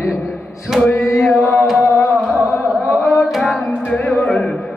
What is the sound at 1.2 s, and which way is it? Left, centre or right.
Chant, centre.